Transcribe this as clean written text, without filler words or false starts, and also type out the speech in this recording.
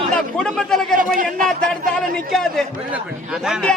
அந்த குடும்பத்துல இருக்கிறவங்க என்ன தடுத்தாலும் நிக்காது.